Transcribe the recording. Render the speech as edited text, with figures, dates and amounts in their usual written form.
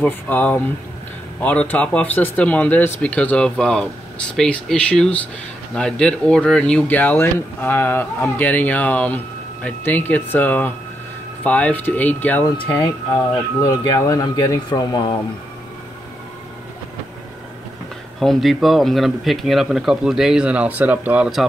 Auto top off system on this because of space issues. And I did order a new gallon. I'm getting I think it's a 5 to 8 gallon tank, little gallon I'm getting from Home Depot. I'm gonna be picking it up in a couple of days, and I'll set up the auto top.